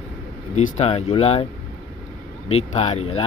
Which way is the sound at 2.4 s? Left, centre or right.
Left.